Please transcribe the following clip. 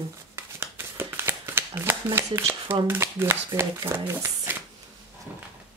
A love message from your spirit guides.